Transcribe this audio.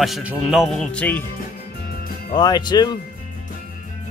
Nice little novelty item.